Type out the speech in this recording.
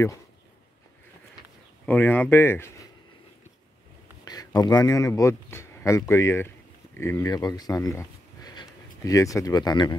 और यहाँ पे अफ़गानियों ने बहुत हेल्प करी है इंडिया पाकिस्तान का, ये सच बताने में।